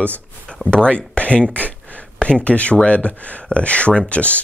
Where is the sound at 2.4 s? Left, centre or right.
Left.